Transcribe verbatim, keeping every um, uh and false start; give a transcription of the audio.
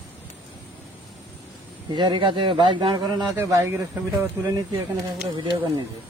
ফিশারির কাছে বাইক দাঁড় করানো আছে, বাইকের ছবিটাও তুলে নিচ্ছি, এখানে সব পুরো ভিডিও করে নিচ্ছি।